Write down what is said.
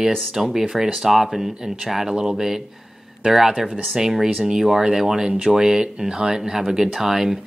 Don't be afraid to stop and chat a little bit. They're out there for the same reason you are. They want to enjoy it and hunt and have a good time.